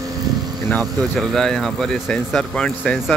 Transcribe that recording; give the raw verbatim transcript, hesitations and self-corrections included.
नाप तो चल रहा है यहाँ पर। ये sensor point sensor.